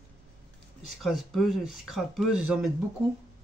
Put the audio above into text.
Les scrapeuses, ils en mettent beaucoup.